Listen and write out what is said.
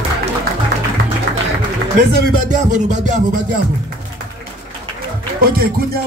Mezanmi, bat bravo nou, bat bravo, bat bravo. Ok, kounya.